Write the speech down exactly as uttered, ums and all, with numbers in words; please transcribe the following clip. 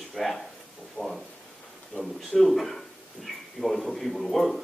Strapped for funds. Number two, you're gonna put people to work.